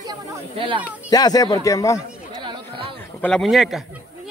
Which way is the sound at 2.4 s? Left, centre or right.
Right.